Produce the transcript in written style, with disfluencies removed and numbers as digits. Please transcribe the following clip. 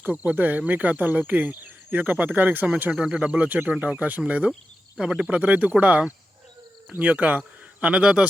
చేసుకోకపోతే మీ ఖాతాల్లోకి ఈ యొక్క పథకానికి సంబంధించినటువంటి డబ్బులు వచ్చేటువంటి అవకాశం లేదు. కాబట్టి ప్రతి రైతు కూడా ఈ యొక్క అన్నదాత.